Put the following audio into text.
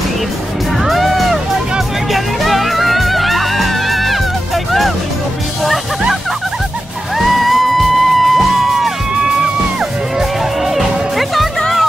Oh my God, we're getting married! Take that, single people. It's our girl!